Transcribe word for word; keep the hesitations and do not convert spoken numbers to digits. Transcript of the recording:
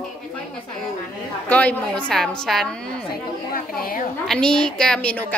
ก้อยหมูสามชั้น ใส่ข้าวคั่วไปแล้ว อันนี้ก็เมนูกับ